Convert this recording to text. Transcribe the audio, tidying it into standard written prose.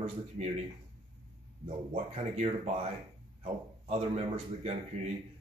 Of the community know what kind of gear to buy, help other members of the gun community.